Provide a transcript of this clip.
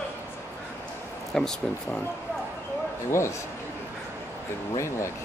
That must have been fun. It was. It rained like